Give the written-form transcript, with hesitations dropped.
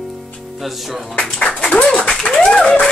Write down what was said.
That's a short one.